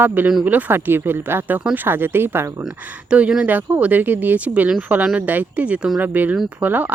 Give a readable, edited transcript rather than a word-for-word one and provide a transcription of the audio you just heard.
বেলুনগুলো ফাটিয়ে ফেলবে, আর তখন সাজাতেই পারবো না। তো ওই জন্য দেখো ওদেরকে দিয়েছি বেলুন ফোলানোর দায়িত্বে, যে তোমরা বেলুন ফোলাও।